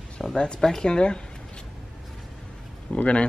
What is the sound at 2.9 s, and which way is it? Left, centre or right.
Speech, left.